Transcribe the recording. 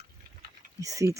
І